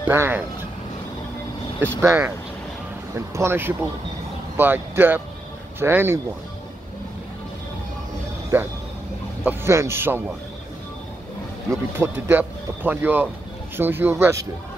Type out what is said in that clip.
Banned. It's banned and punishable by death to anyone that offends someone. You'll be put to death upon your, as soon as you're arrested.